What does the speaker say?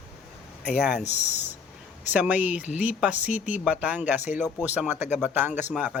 Ayan. Sa may Lipa City, Batangas. Hello po sa mga taga Batangas, mga.